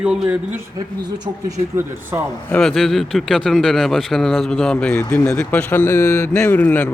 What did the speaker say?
Yollayabilir. Hepinize çok teşekkür ederiz. Sağ olun. Evet, Türk Yatırım Derneği Başkanı Nazmi Doğan Bey'i dinledik. Başkan, ne ürünler